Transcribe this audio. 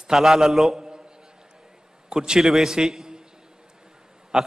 స్థలాలలో కుర్చీలు వేసి.